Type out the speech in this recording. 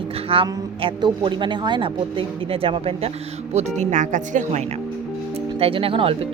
ঘাম এত পরিমাণে হয় না, প্রত্যেক দিনের জামা প্যান্টটা প্রতিদিন না কাচলে হয় না, তাই জন্য এখন অল্প একটু।